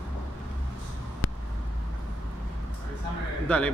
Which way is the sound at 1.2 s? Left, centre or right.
Left.